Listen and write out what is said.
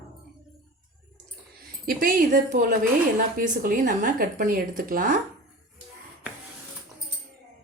இப்போ இதை போலவே எல்லா பீஸுகளையும் நம்ம கட் பண்ணி எடுத்துக்கலாம்.